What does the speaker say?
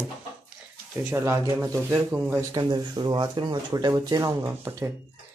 तो इंशाअल्लाह आगे मैं तोते रखूँगा, इसके अंदर शुरुआत करूँगा, छोटे बच्चे लाऊँगा पट्ठे।